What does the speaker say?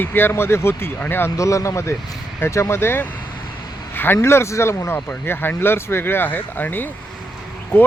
DPRमध्ये होती आणि आंदोलनामध्ये ह्याच्यामध्ये हँडलर्स ज्याला म्हणू आपण, हे हँडलर्स वेगळे आहेत आणि.